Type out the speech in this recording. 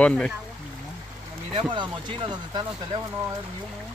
Miremos las mochilas donde están los teléfonos, no va a haber ni uno.